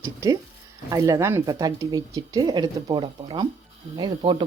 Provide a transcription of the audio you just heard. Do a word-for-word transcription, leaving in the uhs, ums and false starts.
வச்சுட்டு அதில் தான் இப்போ தட்டி வச்சுட்டு எடுத்து போட போகிறோம். இது போட்டு.